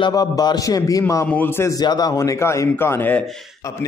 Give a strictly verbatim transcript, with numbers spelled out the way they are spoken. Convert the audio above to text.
अलावा बारिशें भी मामूल से ज़्यादा होने का इम्कान है। अपने।